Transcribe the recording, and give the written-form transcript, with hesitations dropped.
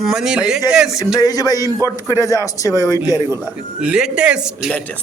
মানে লেটেস্ট। এই যে ভাই, ইম্পোর্ট করে যে আসছে ভাই ওই পেয়ারগুলা। লেটেস্ট। লেটেস্ট।